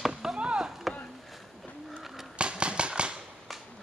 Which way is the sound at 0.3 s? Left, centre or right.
Right.